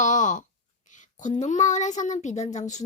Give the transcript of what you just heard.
건넌마을에 사는 비단장수.